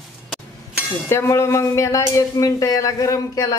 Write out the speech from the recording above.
त्यामुळं मग मी ना 1 मिनटं याला गरम केला.